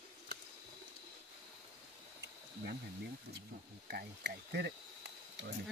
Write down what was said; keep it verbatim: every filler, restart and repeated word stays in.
Bén phải miếng cay cay phết đấy.